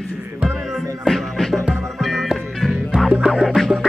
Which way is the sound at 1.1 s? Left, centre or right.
Centre.